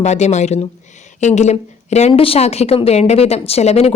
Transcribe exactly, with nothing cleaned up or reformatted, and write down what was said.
സമ്പാദ്യമായിരുന്നു. എങ്കിലും രണ്ടു ശാഖയ്ക്കും വേണ്ടവിധം ചെലവിന്.